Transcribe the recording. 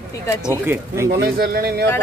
ଠିକ ଅଛି। Okay, thank you. ବନେଇ ସାରିଲେଣି, ନିଅ।